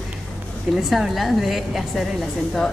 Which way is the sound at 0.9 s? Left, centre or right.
Centre.